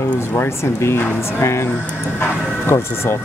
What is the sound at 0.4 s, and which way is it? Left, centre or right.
Speech, left.